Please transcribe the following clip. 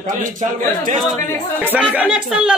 Connection.